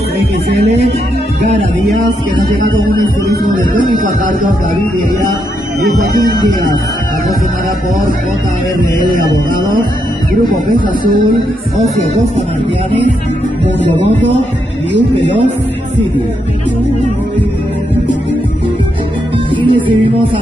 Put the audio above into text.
XL, Gara Díaz, que nos llega con un estilismo de Tony Fajardo, David Vieira y Joaquín Díaz, patrocinada por JRL Abogados, Grupo Pez Azul, Ocio Costa Martiánez, Mundo Moto y UP2 City. Y recibimos a